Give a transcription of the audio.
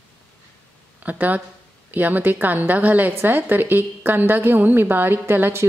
आता यामध्ये कांदा घालायचा आहे, तर एक कांदा घेऊन मी बारीक त्याला.